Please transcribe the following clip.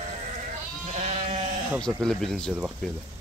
Hamısı belə birincidir, bax belə.